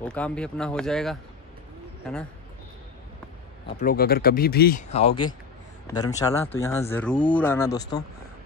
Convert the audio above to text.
वो काम भी अपना हो जाएगा, है ना। आप लोग अगर कभी भी आओगे धर्मशाला तो यहाँ ज़रूर आना दोस्तों।